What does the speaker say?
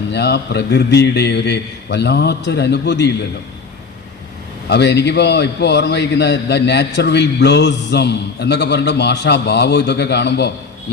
പ്രകൃതിയുടെ ഒരു വല്ലാത്തൊരു അനുഭൂതിയില്ലല്ലോ. അപ്പോൾ എനിക്കിപ്പോൾ ഓർമ്മ വയ്ക്കുന്ന "the nature will blossom" എന്നൊക്കെ പറഞ്ഞിട്ട് മാഷാ ഭാവം ഇതൊക്കെ കാണുമ്പോൾ.